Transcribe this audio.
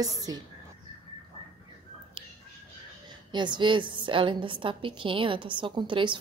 Crescer. E às vezes ela ainda está pequena, tá só com 3